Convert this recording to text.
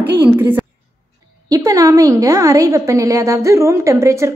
Increase. இப்போ நாம இங்கே அறை வெப்பநிலை, அதாவது ரூம் டெம்பரேச்சர்.